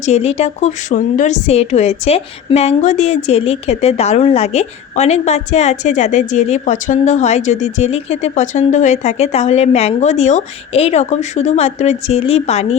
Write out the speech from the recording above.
জেলিটা খুব সুন্দর সেট হয়েছে। ম্যাঙ্গো দিয়ে জেলি খেতে দারুণ লাগে। অনেক বাচ্চা আছে যাদের জেলি পছন্দ হয়। যদি জেলি খেতে পছন্দ হয়ে থাকে তাহলে ম্যাঙ্গো দিয়েও এই রকম শুধুমাত্র জেলি বানিয়ে।